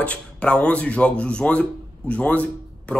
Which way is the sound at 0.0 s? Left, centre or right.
Centre.